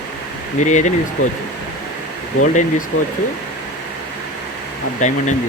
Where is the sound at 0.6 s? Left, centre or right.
Left.